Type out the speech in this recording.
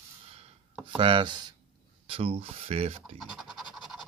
Fast 250.